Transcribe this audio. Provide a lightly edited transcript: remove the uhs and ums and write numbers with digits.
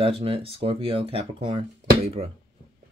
Judgment, Scorpio, Capricorn, Libra.